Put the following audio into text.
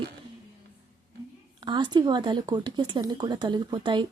ఆస్తి వివాదాలు, కోర్టు కేసులన్నీ కూడా తొలగిపోతాయి.